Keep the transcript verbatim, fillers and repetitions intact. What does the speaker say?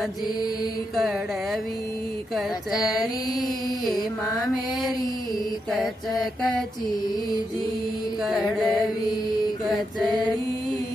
जी कड़वी कचरी माँ मेरी कच कची जी कड़वी कचरी।